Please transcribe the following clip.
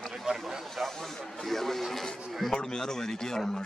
بڑو می ارو واری کی۔